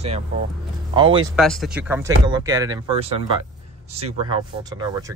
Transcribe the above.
Example. Always best that you come take a look at it in person, but super helpful to know what you're